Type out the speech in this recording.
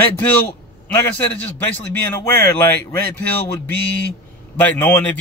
Red pill, like I said, it's just basically being aware. Like, red pill would be like knowing if